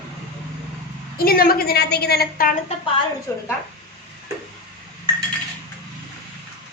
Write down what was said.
ഇനി നമുക്ക് ഇതിനകത്തേക്ക് നല്ല തണുത്ത പാൽ ഒഴിച്ചു കൊടുക്കാം.